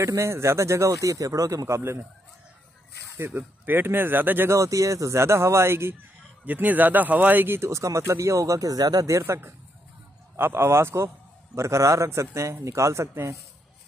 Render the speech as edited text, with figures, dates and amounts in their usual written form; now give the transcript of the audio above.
पेट में ज़्यादा जगह होती है फेफड़ों के मुकाबले में। पेट में ज़्यादा जगह होती है तो ज़्यादा हवा आएगी। जितनी ज़्यादा हवा आएगी तो उसका मतलब ये होगा कि ज़्यादा देर तक आप आवाज़ को बरकरार रख सकते हैं, निकाल सकते हैं।